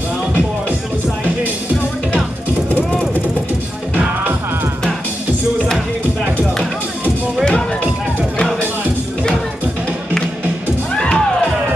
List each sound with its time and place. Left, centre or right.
11.0 s music: centre